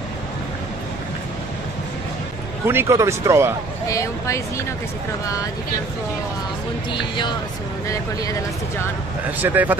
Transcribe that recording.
Cunico dove si trova? È un paesino che si trova di fianco a Montiglio, nelle colline dell'Astigiano. Fate